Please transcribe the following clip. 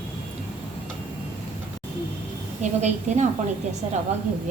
हे बघा, इथे ना आपण इथे असा रवा घेऊया.